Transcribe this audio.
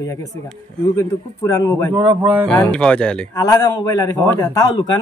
হইয়া গেছে গা। এগুলো কিন্তু খুব পুরান মোবাইল। পাওয়া যায়। আলাদা মোবাইল আর পাওয়া যায়, তাও লুকানো।